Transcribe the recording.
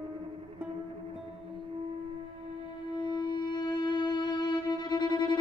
(no speech)